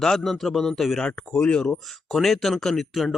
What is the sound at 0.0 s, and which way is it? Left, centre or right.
Speech, centre.